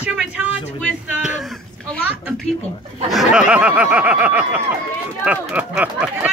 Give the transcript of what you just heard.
Share my talent with a lot of people.